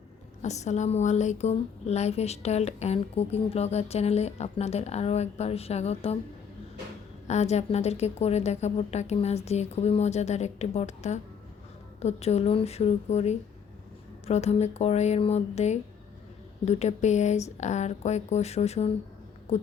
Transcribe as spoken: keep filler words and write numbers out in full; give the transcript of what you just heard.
আসসালামু আলাইকুম, lifestyle and cooking blogger চ্যানেলে আপনাদের আরও একবার স্বাগতম। আজ আপনাদেরকে করে দেখাবো টাকি মাছ দিয়ে খুবই মজাদার একটি ভর্তা। তো চলুন শুরু করি। প্রথমে কড়াইয়ের মধ্যে দুটো পেঁয়াজ আর কয়েক কোষ রসুন।